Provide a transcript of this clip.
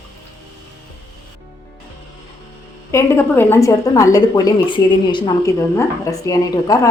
2 cup വെള്ളം ചേർത്ത് നല്ലതുപോലെ മിക്സ് ചെയ്തതിന് ശേഷം നമുക്കിതൊന്ന് റെസ്റ്റ് ചെയ്യാനായിട്ട് വെക്കാം.